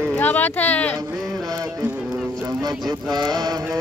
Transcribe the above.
क्या बात है। मेरा दिल समझता है।